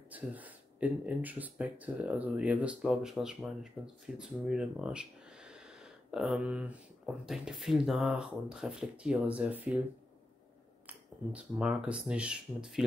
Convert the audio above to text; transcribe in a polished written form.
Introspective, also ihr wisst, glaube ich, was ich meine. Ich bin viel zu müde im Arsch. Und denke viel nach und reflektiere sehr viel und mag es nicht, mit vielen